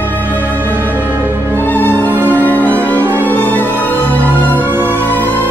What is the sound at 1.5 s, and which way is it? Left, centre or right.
Music, left.